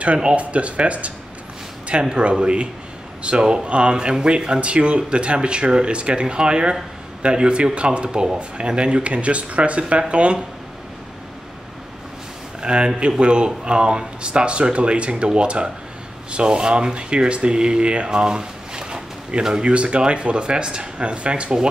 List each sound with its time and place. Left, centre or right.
0.2 s speech: right
3.6 s speech: right
3.9 s speech: right
12.6 s speech: right